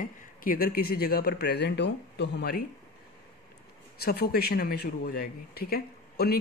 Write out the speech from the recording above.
कि अगर किसी जगह पर प्रेजेंट हो तो हमारी सफोकेशन हमें शुरू हो जाएगी, ठीक है। और।